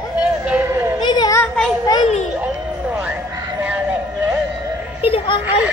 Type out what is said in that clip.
Anymore now that you're here.